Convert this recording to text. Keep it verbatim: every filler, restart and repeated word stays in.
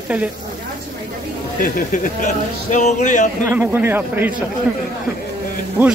Ne mogu ni ja Ne mogu ni ja pričat.